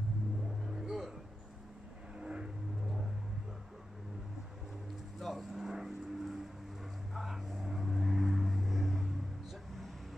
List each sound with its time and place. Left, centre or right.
0.7 s music: centre
2.1 s vehicle: centre
5.2 s vehicle: centre